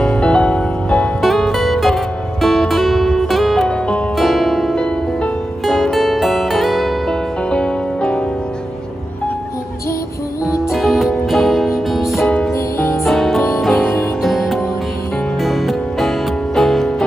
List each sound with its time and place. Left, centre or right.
0.0 s music: centre
1.2 s music: centre
3.6 s music: centre
4.2 s music: centre
5.7 s music: centre
7.4 s music: centre
10.7 s music: centre
12.5 s music: left
13.0 s music: centre